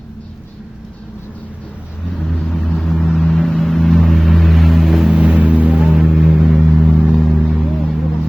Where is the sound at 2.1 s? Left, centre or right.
Centre.